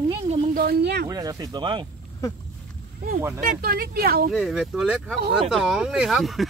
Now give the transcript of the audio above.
นิ่งเดี๋ยวมึงโดนเนี่ย อุ้ยน่าจะ10แล้วมั้ง เบ็ดตัวนิดเดียว นี่เบ็ดตัวเล็กครับเบอร์2นี่ครับ